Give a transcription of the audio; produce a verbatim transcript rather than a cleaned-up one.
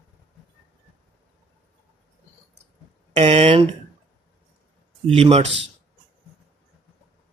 and limits.